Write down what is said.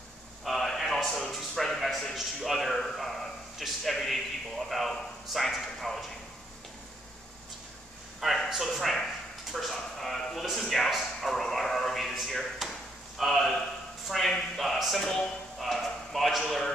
And also to spread the message to other just everyday people about science and technology. All right, so the frame. First off, well, this is Gauss, our robot, our ROV this year. Frame, simple, modular.